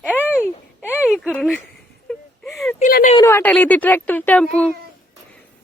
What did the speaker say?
ए ए करून तिला नवीन वाटायला ती ट्रॅक्टर टेम्पो.